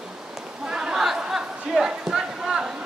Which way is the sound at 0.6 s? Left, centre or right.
Centre.